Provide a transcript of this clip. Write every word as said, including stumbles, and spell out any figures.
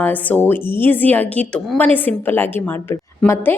So ಈಸಿಯಾಗಿ ತುಂಬಾ ಸಿಂಪಲ್ಲಾಗಿ ಮಾಡಿಬಿಟ್ಟು ಮತ್ತು.